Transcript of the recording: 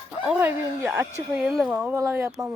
Orayı birinci açık yerler var. Oraları yapmam.